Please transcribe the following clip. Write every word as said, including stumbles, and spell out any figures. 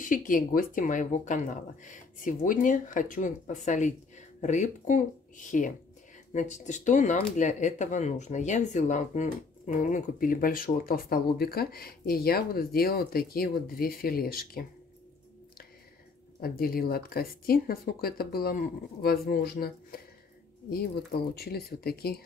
Подписчики и гости моего канала. Сегодня хочу посолить рыбку хе. Значит, что нам для этого нужно? Я взяла, мы купили большого толстолобика, и я вот сделала такие вот две филешки. Отделила от кости, насколько это было возможно. И вот получились вот такие.